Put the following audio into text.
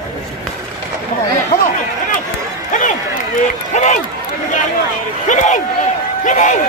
Come on, come on, come on, come on, come on, come on, come on.